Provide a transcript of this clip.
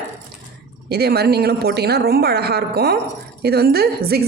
இதே மாதிரி நீங்களும் போட்டிங்கன்னா ரொம்ப அழகாக இருக்கும். இது வந்து ஜிக்.